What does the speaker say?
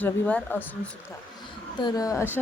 रविवार असूनसुद्धा. तर अशा.